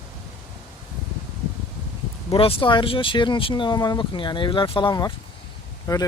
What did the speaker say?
Burası da ayrıca şehrin içinde normal bakın yani evler falan var. Öyle.